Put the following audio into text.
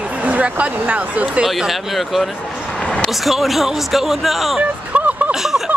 It's recording now, so say Oh, you have me recording? What's going on? What's going on?